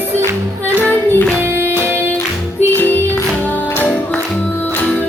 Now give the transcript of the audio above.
하나님의 귀한 선물.